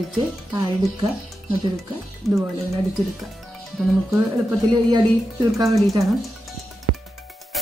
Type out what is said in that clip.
താഴെ എടുക്കുക, എന്നിട്ടെടുക്കുക, ഇതുപോലെ ഇങ്ങനെ അടിച്ചെടുക്കുക. അപ്പോൾ നമുക്ക് എളുപ്പത്തിൽ ഈ അടി തീർക്കാൻ വേണ്ടിയിട്ടാണ്.